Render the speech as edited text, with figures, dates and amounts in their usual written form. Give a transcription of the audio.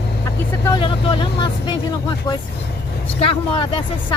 Aqui você tá olhando, eu tô olhando, mas vem vindo alguma coisa. Os carros, uma hora dessa, eles